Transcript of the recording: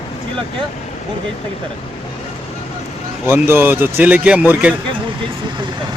ಚೀಲಕ್ಕೆ 3 ಕೆಜಿ ತೆಗಿತಾರೆ. ಒಂದು ಚೀಲಕ್ಕೆ 3 ಕೆಜಿ. ಚೀಲಕ್ಕೆ 3 ಕೆಜಿ ಸೀಡ್ ತೆಗಿತಾರೆ.